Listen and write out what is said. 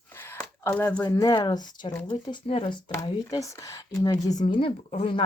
Але ви не розчаровуйтесь, не розстраюйтесь, іноді зміни, руйнація.